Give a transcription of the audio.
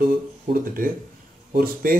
கொடுத்துட்டு ஒரு ஸ்பேஸ்.